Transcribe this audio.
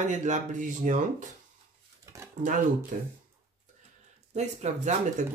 Dla bliźniąt na luty. No i sprawdzamy te